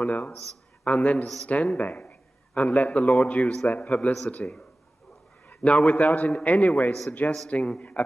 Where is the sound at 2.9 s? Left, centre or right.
Left.